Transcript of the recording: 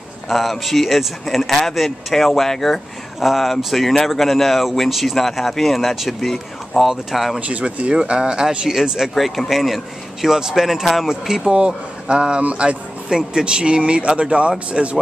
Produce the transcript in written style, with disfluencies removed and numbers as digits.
She is an avid tail wagger, so you're never going to know when she's not happy, and that should be all the time when she's with you, as she is a great companion. She loves spending time with people. I think, did she meet other dogs as well?